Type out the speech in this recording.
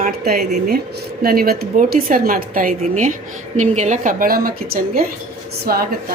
ಮಾಡ್ತಾಯಿದ್ದೀನಿ. ನಾನಿವತ್ತು ಬೋಟಿ ಸಾರು ಮಾಡ್ತಾಯಿದ್ದೀನಿ. ನಿಮಗೆಲ್ಲ ಕಬ್ಬಾಳಮ್ಮ ಕಿಚನ್ಗೆ ಸ್ವಾಗತ.